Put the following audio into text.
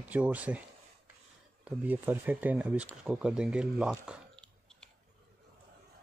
जोर से। तो अब ये परफेक्ट है। अब इसको कर देंगे लॉक।